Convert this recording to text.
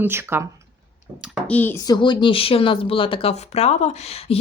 І сьогодні ще в нас була така вправа.